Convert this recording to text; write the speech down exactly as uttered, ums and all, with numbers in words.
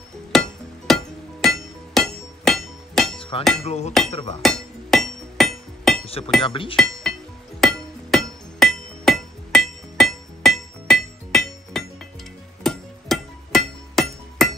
Schválně, jak dlouho to trvá. Když se podívá blíž.